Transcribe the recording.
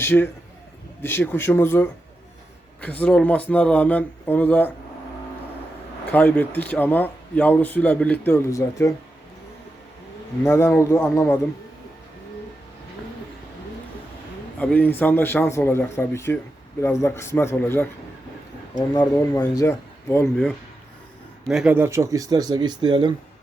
Dişi kuşumuzu kısır olmasına rağmen onu da kaybettik ama yavrusuyla birlikte öldü zaten. Neden oldu anlamadım. Abi insanda şans olacak tabii ki. Biraz da kısmet olacak. Onlar da olmayınca olmuyor. Ne kadar çok istersek isteyelim.